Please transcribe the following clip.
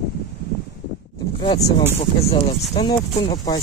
Вкратце вам показал обстановку на пасеке.